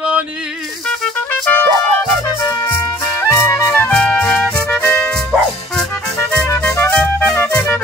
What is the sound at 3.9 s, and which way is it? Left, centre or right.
Speech, centre.